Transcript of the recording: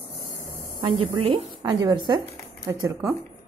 5 புள்ளி 5 வரிசை வச்சுருக்கோம்.